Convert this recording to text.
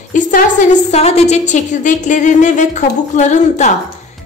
İsterseniz sadece çekirdeklerini ve kabuklarını da